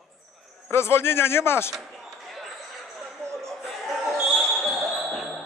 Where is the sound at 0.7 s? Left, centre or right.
Left.